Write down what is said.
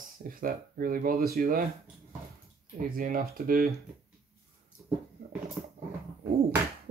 If that really bothers you though, easy enough to do. Ooh.